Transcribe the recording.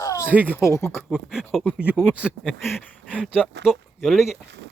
세 개, 어우, 용을 쓰네. 자, 또 14개.